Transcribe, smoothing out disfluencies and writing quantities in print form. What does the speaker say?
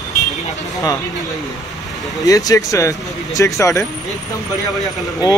लेकिन अपने पास हाँ। अभी भी वही है। देखो ये चेक शर्ट है, एकदम बढ़िया बढ़िया कलर।